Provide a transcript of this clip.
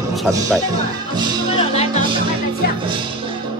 参拜。